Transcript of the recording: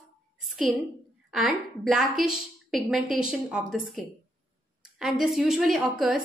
skin and blackish pigmentation of the skin. And this usually occurs